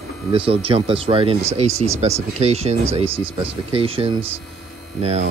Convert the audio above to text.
And this will jump us right into AC specifications, AC specifications. Now,